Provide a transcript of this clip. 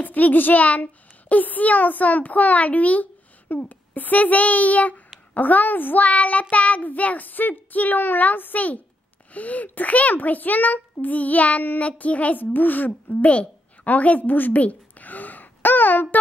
Explique Jeanne. Et si on s'en prend à lui, ses ailes renvoient l'attaque vers ceux qui l'ont lancé. Très impressionnant, dit Jeanne qui reste bouche bée. On reste bouche bée. On entend.